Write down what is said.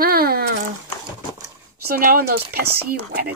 So now when those pesky rabbit